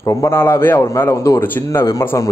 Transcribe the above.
ரொம்ப நாளாகவே அவர் மேலே வந்து ஒரு சின்ன விமர்சனம்.